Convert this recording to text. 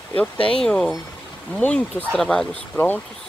Eu tenho muitos trabalhos prontos.